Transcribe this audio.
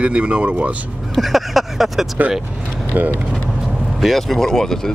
Didn't even know what it was. That's great. Yeah. He asked me what it was. I said,